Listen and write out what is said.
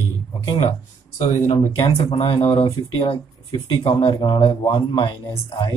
ஓகேங்களா? ஸோ இது நம்மளுக்கு கேன்சல் பண்ணால் என்ன வரும்? 50 50 காமனாக இருக்கனால 1 மைனஸ் ஐ.